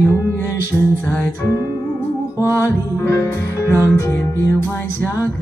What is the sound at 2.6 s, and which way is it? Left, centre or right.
Music, left.